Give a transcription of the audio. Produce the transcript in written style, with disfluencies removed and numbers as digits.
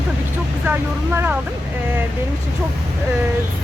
Tabii ki çok güzel yorumlar aldım. Benim için çok